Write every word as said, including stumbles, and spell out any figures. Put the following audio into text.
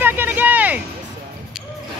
Back in the game.